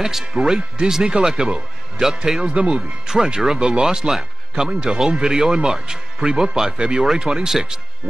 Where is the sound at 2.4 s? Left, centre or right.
Right.